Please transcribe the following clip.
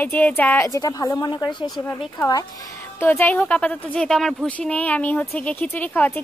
যে যেটা ভালো মনে করে সে সেভাবেই খাওয়ায়। তো যাই হোক, আপাতত যেহেতু আমার ভুসি নেই, আমি হচ্ছে গিয়ে খিচুড়ি খাওয়াচ্ছি।